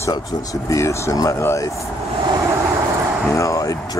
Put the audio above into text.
Substance abuse in my life. You know, I